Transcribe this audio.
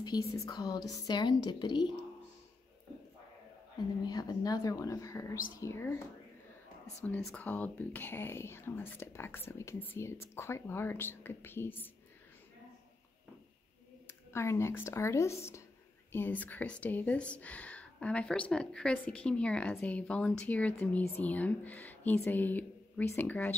Piece is called Serendipity. And then we have another one of hers here. This one is called Bouquet. I'm going to step back so we can see it. It's quite large, good piece. Our next artist is Chris Davis. I first met Chris, he came here as a volunteer at the museum. He's a recent graduate.